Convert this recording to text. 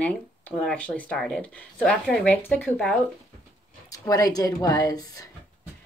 Well, I actually started. So after I raked the coop out, what I did was